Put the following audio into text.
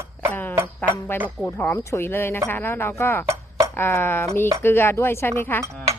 ตำใบมะกรูดหอมฉุยเลยนะคะ แล้วเราก็ มีเกลือด้วยใช่ไหมคะ อ่า